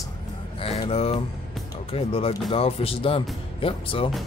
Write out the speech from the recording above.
And okay, look like the dogfish is done. Yep, so.